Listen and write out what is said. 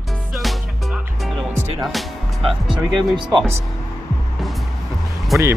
So much effort that. I don't know what to do now. Shall we go move spots? What do you